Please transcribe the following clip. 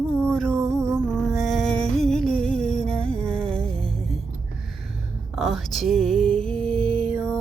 Eline. Ah.